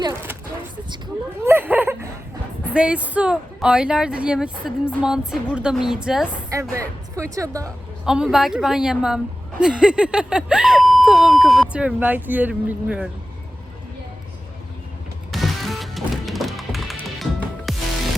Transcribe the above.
Terasa çıkalım. Zeysu, aylardır yemek istediğimiz mantıyı burada mı yiyeceğiz? Evet, Foça'da. Ama belki ben yemem. Tamam, kapatıyorum. Belki yerim, bilmiyorum.